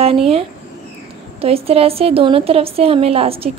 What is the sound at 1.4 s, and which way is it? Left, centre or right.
A woman's voice, right.